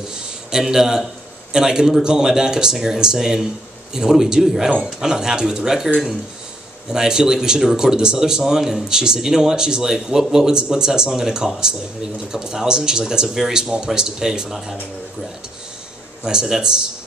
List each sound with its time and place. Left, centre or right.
0.1 s a sound: centre
1.5 s speech: centre
6.9 s speech: centre
16.4 s speech: centre